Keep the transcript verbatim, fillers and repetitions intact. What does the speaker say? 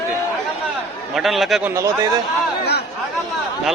Mutton ಲೆಕ್ಕಕ್ಕೆ ಒಂದು ನಲ್ವತ್ತೈದು.